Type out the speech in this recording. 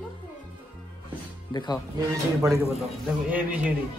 दिखाओ ABCD पढ़ के बताओ। देखो ABCD।